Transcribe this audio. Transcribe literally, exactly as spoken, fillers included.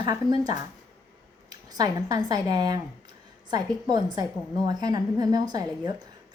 นะคะเพื่อนๆจ๋า ใส่น้ำตาลทรายแดง ใส่พริกป่นใส่ผงนัวแค่นั้นเพื่อนๆไม่ต้องใส่อะไรเยอะ